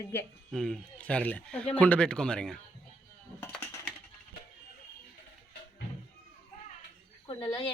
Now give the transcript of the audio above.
సరేలే, కుండ పెట్టుకో మరి ఇంకా. కుండలో.